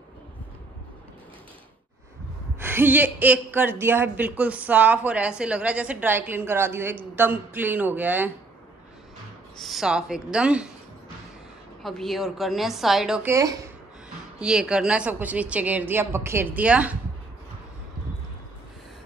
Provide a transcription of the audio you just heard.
ये एक कर दिया है बिल्कुल साफ, और ऐसे लग रहा है जैसे ड्राई क्लीन करा दी हो, एकदम क्लीन हो गया है, साफ एकदम। अब ये और करने हैं साइडों के, ये करना है, सब कुछ नीचे घेर दिया, बखेर दिया।